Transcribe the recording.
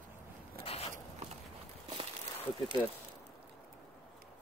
Look at this.